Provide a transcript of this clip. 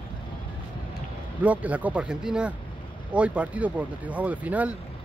Blog en la Copa Argentina. Hoy partido por el octavo de final.